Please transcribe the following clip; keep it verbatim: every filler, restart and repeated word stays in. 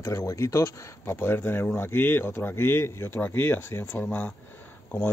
Tres huequitos para poder tener uno aquí, otro aquí y otro aquí, así en forma como